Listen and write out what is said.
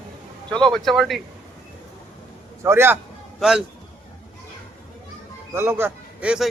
चलो बच्चा पार्टी. शौर्या, चल चल लवकर. ए सई.